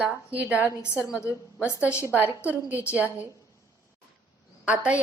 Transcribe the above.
ही डाळ मिक्सरमधून मस्त अशी बारीक करून घ्यायची आहे. आता.